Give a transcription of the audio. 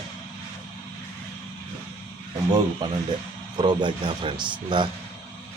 9க்கு 12 bro back தான் friends. இந்தா.